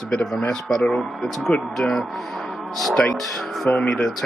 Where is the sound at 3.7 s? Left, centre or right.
Centre.